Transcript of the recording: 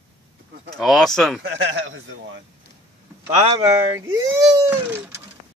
Awesome. That was the one. Bye, Vern. Yeah.